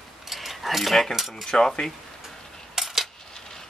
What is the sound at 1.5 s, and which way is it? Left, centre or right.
Speech, left.